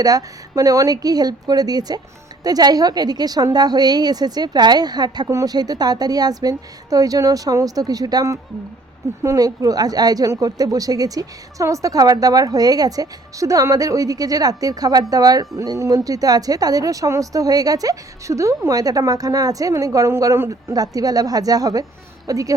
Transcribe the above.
এরা মানে অনেকই হেল্প করে দিয়েছে। তো যাই হোক, এদিকে সন্ধ্যা হয়েই এসেছে প্রায়, আর ঠাকুরমশাই তো তাড়াতাড়ি আসবেন, তো ওই জন্য সমস্ত কিছুটা মানে আয়োজন করতে বসে গেছি। সমস্ত খাবার দাবার হয়ে গেছে, শুধু আমাদের ওইদিকে যে রাতের খাবার দাবার নিমন্ত্রিত আছে তাদেরও সমস্ত হয়ে গেছে, শুধু ময়দাটা মাখানা আছে, মানে গরম গরম রাত্রিবেলা ভাজা হবে। ওদিকে।